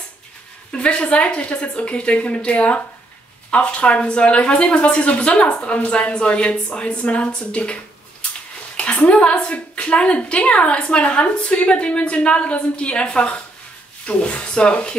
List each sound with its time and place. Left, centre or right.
0.7 s a woman's voice: centre